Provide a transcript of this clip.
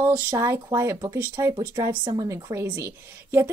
Shy, quiet, bookish type, which drives some women crazy. Yet